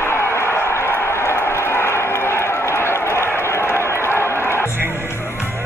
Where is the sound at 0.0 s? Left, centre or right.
Left.